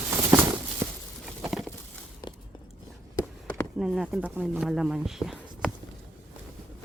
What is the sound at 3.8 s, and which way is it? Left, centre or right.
Speech, centre.